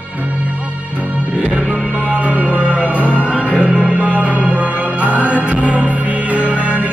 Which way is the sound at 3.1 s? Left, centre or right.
Left.